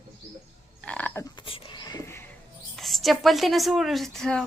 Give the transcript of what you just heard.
चप्पल तिनं सोड.